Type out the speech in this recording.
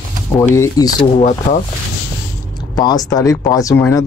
और ये इशू हुआ था 5 तारीख 5 महीना।